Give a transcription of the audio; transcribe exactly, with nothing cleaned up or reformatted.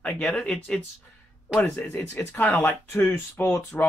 I get it. It's, it's what is it? It's, it's kind of like two sports